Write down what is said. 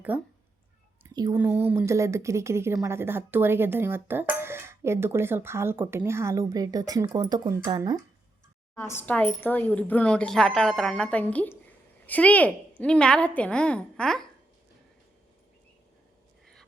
ಇವನು ಮುಂಜಾನೆ ಎದ್ದು ಕಿರಿ ಕಿರಿ ಕಿರಿ ಮಾಡತ್ತಿದ್ದ. 10:30ಗೆ ಎದ್ದಾನ ಇವತ್ತು. ಎದ್ದು ಕೂಡಲೇ ಸ್ವಲ್ಪ ಹಾಲು ಕೊಟ್ಟೀನಿ, ಹಾಲು ಬ್ರೆಡ್ ತಿನ್ಕೊಂತ ಕುಂತಾನ. ಅಷ್ಟ ಆಯ್ತು. ಇವರಿಬ್ರು ನೋಡಿಲ್ಲ ಆಟ ಆಡತ್ತಾರ ಅಣ್ಣ ತಂಗಿ. ಶ್ರೀ, ನೀ ಮ್ಯಾಲ ಹತ್ತೇನ? ಹಾಂ.